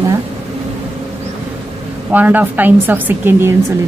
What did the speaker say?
1.5 times of second இயர்னு சொல்லி.